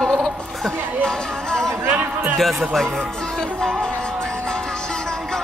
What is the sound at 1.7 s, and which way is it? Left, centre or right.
Speech, right.